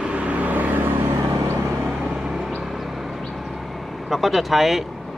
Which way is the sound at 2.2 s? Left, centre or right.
Centre.